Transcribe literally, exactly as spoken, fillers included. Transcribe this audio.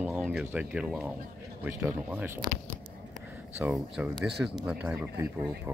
Long as they get along, which doesn't last long. So, so this isn't the type of people.